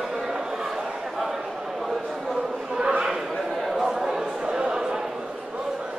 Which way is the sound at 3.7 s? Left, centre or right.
Centre.